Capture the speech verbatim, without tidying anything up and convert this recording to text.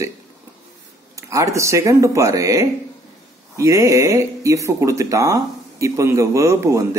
அடுத்து செகண்ட் பாரு, இதே இஃப் கொடுத்துட்டான். இப்போ இங்க வேர்பு வந்து.